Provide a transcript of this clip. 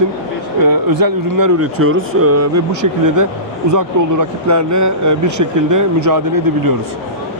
Özel ürünler üretiyoruz ve bu şekilde de Uzak Doğulu rakiplerle bir şekilde mücadele edebiliyoruz.